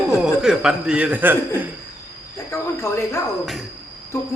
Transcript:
คือฝันดีเลย แต่ก็มันเขาเลขแล้ว ทุก